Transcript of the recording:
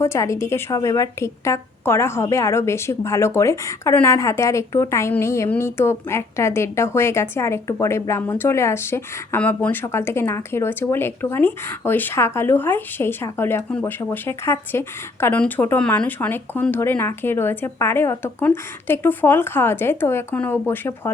চারিদিকে সব এবার ঠিকঠাক করা হবে আরও বেশি ভালো করে, কারণ আর হাতে আর একটুও টাইম নেই। এমনি তো 1টা 1:30 হয়ে গেছে, আর একটু পরে ব্রাহ্মণ চলে আসছে। আমার বোন সকাল থেকে না খেয়ে রয়েছে বলে একটুখানি ওই শাক আলু হয়, সেই শাক আলু এখন বসে বসে খাচ্ছে, কারণ ছোট মানুষ অনেকক্ষণ ধরে না খেয়ে রয়েছে, পারে অতক্ষণ তো একটু ফল খাওয়া যায়, তো এখন ও বসে ফল।